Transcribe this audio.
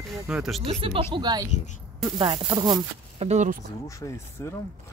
Ну это что? Лысый попугай. Да, это подгон по-белорусски. С грушей и с сыром.